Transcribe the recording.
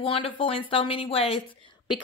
Wonderful in so many ways.